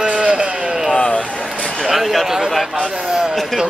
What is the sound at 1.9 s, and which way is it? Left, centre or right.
Speech, centre.